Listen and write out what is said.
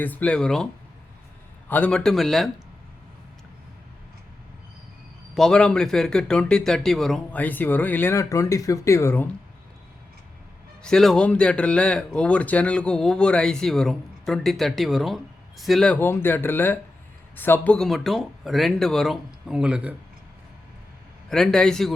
Display வரும். அது மட்டும் இல்லை, பவர் ஆம்பிளிஃபையருக்கு 2030 வரும், ஐசி வரும். இல்லைன்னா 2050 வரும். சில ஹோம் தியேட்டரில் ஒவ்வொரு சேனலுக்கும் ஒவ்வொரு ஐசி வரும், 2030 வரும். சில ஹோம் தியேட்டரில் சப்புக்கு மட்டும் ரெண்டு வரும். உங்களுக்கு ரெண்டு ஐசி.